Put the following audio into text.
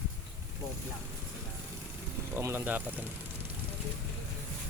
Foam lang. Foam lang dapat ano.